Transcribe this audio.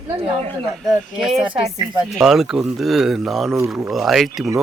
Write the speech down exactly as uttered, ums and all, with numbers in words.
ஆளுக்கு வந்து நானூறு, ஆயிரத்தி முந்நூறு.